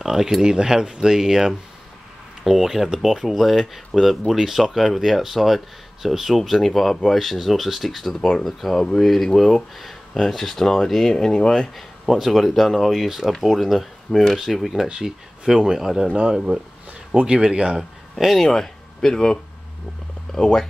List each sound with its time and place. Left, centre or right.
0.0 s speech: centre
11.3 s speech: centre
11.7 s speech: centre
14.9 s speech: centre
18.1 s speech: centre